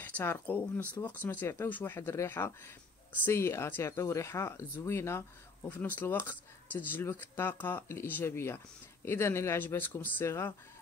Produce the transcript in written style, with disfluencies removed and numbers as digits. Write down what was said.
يحترقوا، وفي نفس الوقت ما تعطيوش واحد الريحة سيئه، تعطيو ريحه زوينة وفي نفس الوقت تتجلبك الطاقة الإيجابية. إذا الا عجبتكم الصيغة.